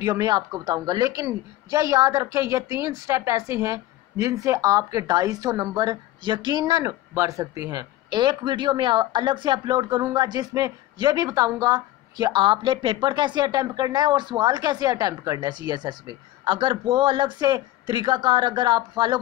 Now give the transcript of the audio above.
Video में आपको बताऊंगा। लेकिन यह याद रखें, ये 3 स्टेप ऐसे हैं जिनसे आपके 250 नंबर यकीनन बढ़ सकते हैं। एक वीडियो में अलग से अपलोड करूंगा जिसमें यह भी बताऊंगा कि आपने पेपर कैसे अटेम्प्ट करना है और सवाल कैसे अटेम्प्ट करना है CSS में। अगर वो अलग से तरीकाकार अगर आप फॉलो।